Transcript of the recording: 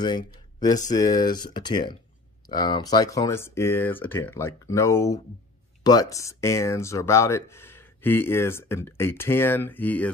This is a 10. Cyclonus is a 10. Like, no buts, ands about it. He is a 10. He is